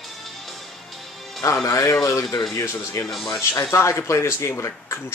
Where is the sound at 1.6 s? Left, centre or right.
Left.